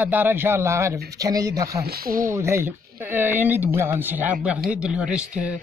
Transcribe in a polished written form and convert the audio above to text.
Daraǧa, Allah ɣaleb, fkan-iyi-d axxam. U dayen, ayen i d-wwiɣ n sselɛa, wwiɣ-t-id, le reste,